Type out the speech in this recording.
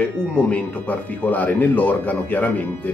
Un momento particolare nell'organo, chiaramente.